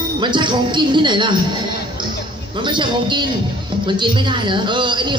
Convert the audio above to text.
มันใช่ของกินที่ไหนล่ะ มันไม่ใช่ของกิน มันกินไม่ได้เหรอ เออไอ้นี่